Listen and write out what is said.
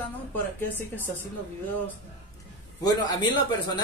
¿No? ¿Para qué sigues haciendo videos? Bueno, a mí en lo personal.